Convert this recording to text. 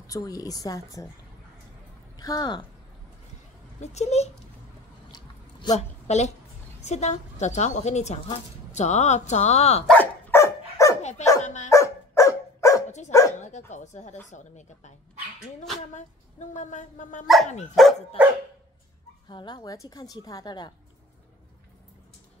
注意一下子，哈，你这里，喂，过来，sit down，走走，我跟你讲话，走走，不可以背妈妈。我最喜欢养那个狗是它的手那么一个白，你弄妈妈，弄妈妈，妈妈骂你才知道。好了，我要去看其他的了。